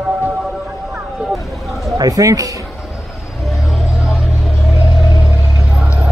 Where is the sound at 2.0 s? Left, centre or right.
Right.